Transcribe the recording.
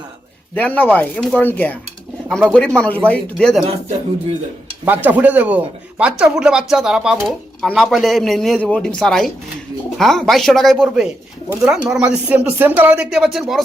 দেন না ভাই, এমন করেন কে? আমরা গরিব মানুষ ভাই, একটু দিয়ে দেন। বাচ্চা ফুটবে যাবে। বাচ্চা ফুটে যাবো, বাচ্চা ফুটলে বাচ্চা তারা পাবো, আর না পাইলে এমনি নিয়ে যাবো ডিম সারাই। হ্যাঁ, 2200 টাকায় পড়বে। বন্ধুরা, normally same to same colour দেখতে পাচ্ছেন, বড়।